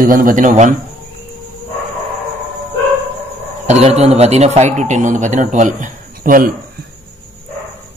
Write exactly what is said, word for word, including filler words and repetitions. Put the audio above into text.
இதுக்கு வந்து பார்த்தீங்கன்னா ஒன். அதுக்கடுத்து வந்து பார்த்தீங்கன்னா five to ten வந்து பார்த்தீங்கன்னா டுவெல் டுவெல்.